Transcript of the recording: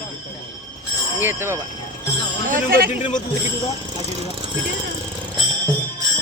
येतो बाबा. दिंडी नंबर तुमचा किती होता?